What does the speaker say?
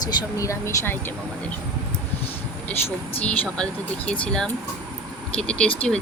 সব নিরামিষ আইটেম আমাদের। এটা সবজি সকালে তো দেখিয়েছিলাম, খেতে টেস্টি হয়েছে।